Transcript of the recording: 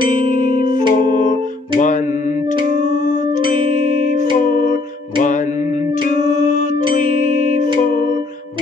3, 4, 1, 2, 3, 4, 1, 2, 3, 4.